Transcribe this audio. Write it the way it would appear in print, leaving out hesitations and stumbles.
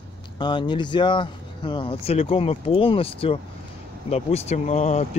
Нельзя целиком и полностью, допустим,